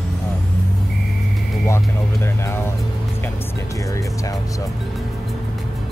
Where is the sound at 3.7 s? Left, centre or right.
Centre.